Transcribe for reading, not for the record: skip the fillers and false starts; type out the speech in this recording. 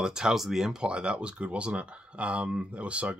The Tales of the Empire, that was good, wasn't it? That was so good.